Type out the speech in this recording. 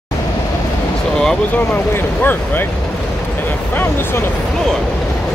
So I was on my way to work, right? And I found this on the floor.